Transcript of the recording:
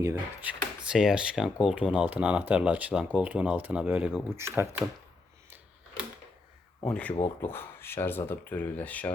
Gibi seyyar çıkan koltuğun altına, anahtarla açılan koltuğun altına böyle bir uç taktım. 12 voltluk şarj adaptörüyle şarj.